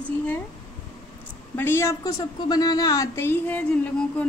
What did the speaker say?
है। बड़ी आपको सबको बनाना आते ही है, जिन लोगों को।